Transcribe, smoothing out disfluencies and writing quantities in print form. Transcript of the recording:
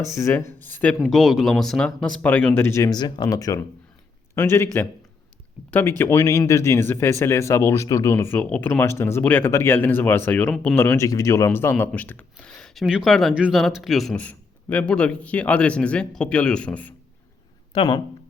Size StepnGO uygulamasına nasıl para göndereceğimizi anlatıyorum. Öncelikle tabii ki oyunu indirdiğinizi, FSL hesabı oluşturduğunuzu, oturum açtığınızı, buraya kadar geldiğinizi varsayıyorum. Bunları önceki videolarımızda anlatmıştık. Şimdi yukarıdan cüzdana tıklıyorsunuz ve buradaki adresinizi kopyalıyorsunuz. Tamam.